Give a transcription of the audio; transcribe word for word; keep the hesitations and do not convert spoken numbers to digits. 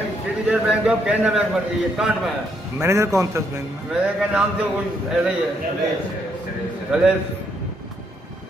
Citizen bank of Canara bank बन गई है कांट में। मैनेजर कौन थे उस बैंक में? मैनेजर का नाम तो कोई ऐसा ही है, शैलेश।